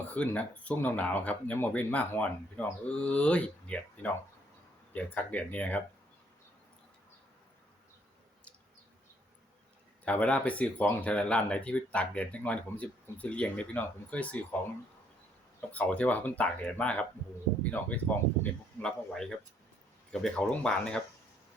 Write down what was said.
ขึ้นนะช่วงหนาวๆครับยามมื้อเว็นมาร้อนพี่น้องเอ้ยแดดพี่น้อง แดดคักแดดเนี่ยครับ ถ้าเวลาไปซื้อของถ้าร้านไหนที่ตากแดดจักหน่อยผมสิเลี่ยงเลยพี่น้องผมเคยซื้อของ กับเขาวที่ว่ามันตากแดดมากครับโอ้โหพี่น้องเอ้ยท้องผมเนี่ยผมรับบ่ไหวครับ เกือบไปเข้าโรงพยาบาลเลยครับ